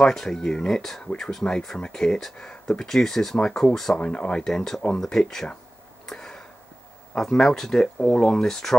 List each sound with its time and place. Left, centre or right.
0.0 s speech: centre
4.0 s speech: left
4.5 s speech: centre
6.0 s a sound: centre
7.2 s speech: centre